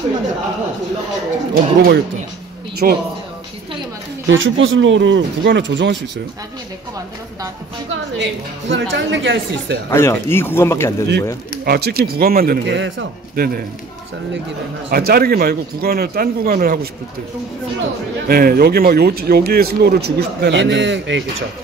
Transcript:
물어봐야겠다. 저 비슷하게 만듭니다. 그 super slow를 구간을 조정할 수 있어요? 나중에 내 거 만들어서 나한테 구간을 자르게 할 수 있어요. 아니요, 이 구간밖에 안 되는 거예요? 아, 찍힌 구간만 되는 거예요? 이렇게 해서 네네. 자르기를 하시면 아, 자르기 말고 구간을 딴 구간을 하고 싶을 때. 네, 여기 막 여기에 slow를 주고 싶을 때는 안 되는. 얘는 네, 그렇죠.